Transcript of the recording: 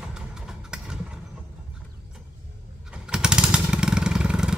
(no speech)